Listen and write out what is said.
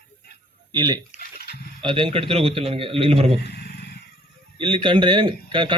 ಇಲ್ಲಿ ಅದು ಹೆಂಗ್ ಕಟ್ತಿರೋ ಗೊತ್ತಿಲ್ಲ ನನಗೆ. ಇಲ್ಲಿ ಬರ್ಬೇಕು. ಇಲ್ಲಿ ಕಂಡ್ರೆ.